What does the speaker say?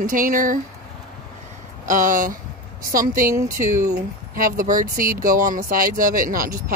Container, something to have the birdseed go on the sides of it and not just